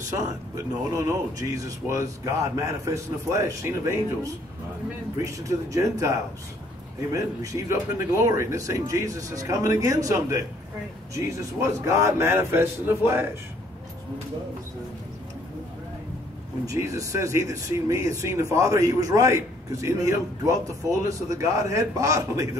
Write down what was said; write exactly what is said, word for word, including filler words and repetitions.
Son. But no, no, no. Jesus was God manifest in the flesh, seen of angels, Right. Amen. Preached unto the Gentiles. Amen. Received up into glory. And this same Jesus is coming again someday. Right. Jesus was God manifest in the flesh. When Jesus says, he that seen me has seen the Father, he was right. Because in him dwelt the fullness of the Godhead bodily.